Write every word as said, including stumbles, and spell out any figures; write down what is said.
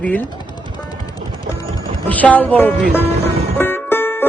বিল, বিশাল বড় বিল।